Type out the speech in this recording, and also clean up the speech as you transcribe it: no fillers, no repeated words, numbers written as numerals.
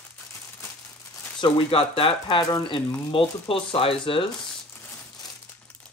So we got that pattern in multiple sizes.